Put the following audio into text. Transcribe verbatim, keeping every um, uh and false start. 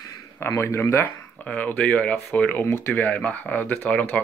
Jeg må innrømme det. Og det gjør jeg for å motivere meg. Dette har antagelig